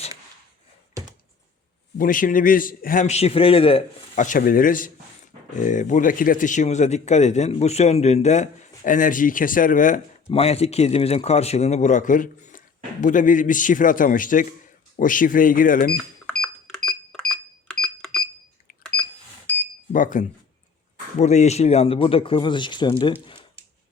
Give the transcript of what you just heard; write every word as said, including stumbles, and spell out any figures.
Bunu şimdi biz hem şifreyle de açabiliriz. Ee, buradaki led ışığımıza dikkat edin. Bu söndüğünde enerjiyi keser ve manyetik kilidimizin karşılığını bırakır. Bu da bir biz şifre atamıştık. O şifreyi girelim. Bakın. Burada yeşil yandı. Burada kırmızı ışık söndü.